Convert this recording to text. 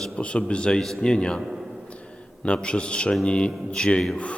Sposoby zaistnienia na przestrzeni dziejów.